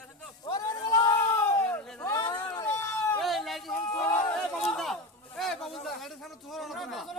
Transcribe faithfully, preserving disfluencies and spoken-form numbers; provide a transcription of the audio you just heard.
এই বাবুলদা, এই বাবুলদা, লাইটের সামনে।